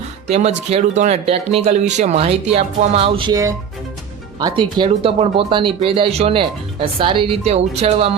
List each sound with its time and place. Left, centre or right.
0.3 s speech: right